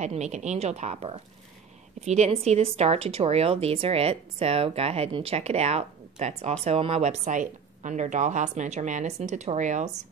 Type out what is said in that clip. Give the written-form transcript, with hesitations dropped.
Ahead and make an angel topper. If you didn't see the star tutorial, these are it, so go ahead and check it out. That's also on my website under Dollhouse Miniature Madness and Tutorials.